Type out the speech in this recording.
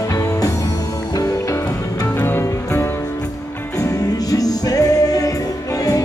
You say.